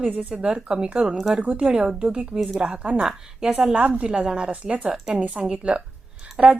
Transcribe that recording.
विजेचे दर कमी करून घरगुती आणि औद्योगिक वीज ग्राहकांना याचा लाभ दिला जाणार असल्याचं त्यांनी सांगितलं. राज्य.